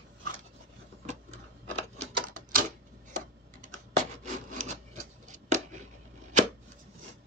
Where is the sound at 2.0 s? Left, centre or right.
Right.